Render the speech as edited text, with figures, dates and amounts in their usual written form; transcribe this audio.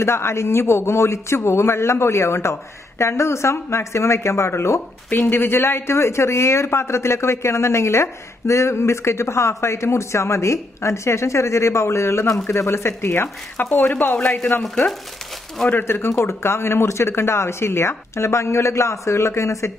ഇത് അലിഞ്ഞു പോകും, ഒലിച്ചു പോകും, വെള്ളം പോലെയാവും കേട്ടോ. 2 ദിവസം മാക്സിമം വെക്കാൻ പാടുള്ളൂ. ഇപ്പൊ ഇൻഡിവിജ്വൽ ആയിട്ട് ചെറിയൊരു പാത്രത്തിലൊക്കെ വെക്കണമെന്നുണ്ടെങ്കിൽ ഇത് ബിസ്ക്കറ്റ് ഹാഫായിട്ട് മുറിച്ചാൽ മതി. അതിനുശേഷം ചെറിയ ചെറിയ ബൗളുകളിൽ നമുക്ക് ഇതേപോലെ സെറ്റ് ചെയ്യാം. അപ്പോൾ ഒരു ബൗളായിട്ട് നമുക്ക് ഓരോരുത്തർക്കും കൊടുക്കാം. ഇങ്ങനെ മുറിച്ചെടുക്കേണ്ട ആവശ്യമില്ല. നല്ല ഭംഗിയുള്ള ഗ്ലാസ്സുകളിലൊക്കെ ഇങ്ങനെ സെറ്റ്